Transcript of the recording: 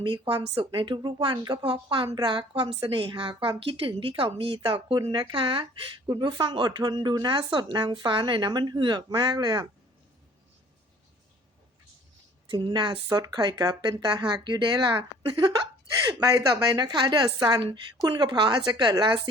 มีความสุขในทุกๆวันก็เพราะความรักความเสน่หาความคิดถึงที่เขามีต่อคุณนะคะ คุณผู้ฟังอดทนดูหน้าสดนางฟ้าหน่อยนะมันเหือกมากเลยอะ ถึงหน้าสดข่อยก็เป็นตาหักอยู่เด้ล่ะ ใบต่อไปนะคะ The Sun คุณกับเขาอาจจะเกิดราศี